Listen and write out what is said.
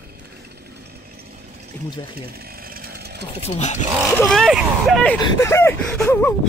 Ik moet weg hier. Oh, godverdomme. Nee, nee, nee.